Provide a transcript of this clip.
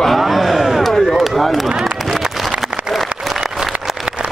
Amen.